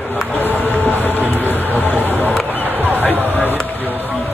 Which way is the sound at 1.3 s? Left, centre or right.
Left.